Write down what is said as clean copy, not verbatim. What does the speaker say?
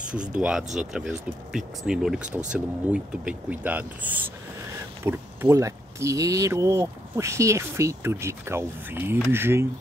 Os doados através do Pix Ninoni, que estão sendo muito bem cuidados por Polaqueiro. Você é feito de cal virgem.